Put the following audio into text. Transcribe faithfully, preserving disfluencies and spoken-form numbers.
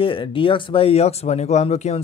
Dx by x भनेको हाम्रो के हुन्छ?